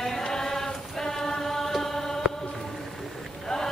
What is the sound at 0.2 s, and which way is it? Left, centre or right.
Choir, centre.